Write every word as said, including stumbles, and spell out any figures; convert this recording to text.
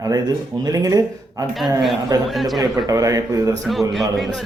അതായത് ഒന്നില്ലെങ്കിൽ അദ്ദേഹത്തിന്റെ പ്രിയപ്പെട്ടവരായ പ്രിയദർശൻ പോലുള്ള ആളുകളുടെ.